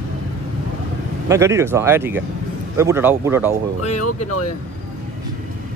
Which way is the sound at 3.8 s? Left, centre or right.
Left.